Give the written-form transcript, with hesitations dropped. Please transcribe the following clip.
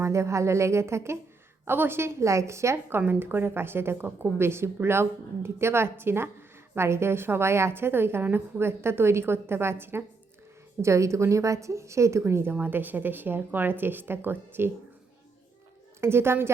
তোমাদের ভালো লেগে থাকে অবশ্যই like, share, comment করে পাশে দেখো। খুব বেশি ব্লগ দিতে পারছি না, বাড়িতে সবাই আছে তো ওই কারণে খুব একটা তৈরি করতে পারছি না। যেইটুকুনি পারছি সেইটুকুনি তোমাদের সাথে শেয়ার করার চেষ্টা করছি। যেহেতু আমি।